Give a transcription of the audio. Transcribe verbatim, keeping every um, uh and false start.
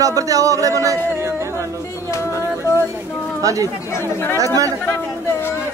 برابر تے آؤ اگلے بنے۔ ہاں جی، اک منٹ۔